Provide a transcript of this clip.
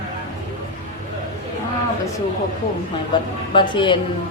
อ้าวไปสู่ภพภูมิให้บัดเซียน